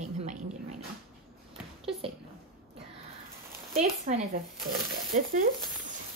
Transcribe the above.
My Indian right now. Just so you know. This one is a favorite. This is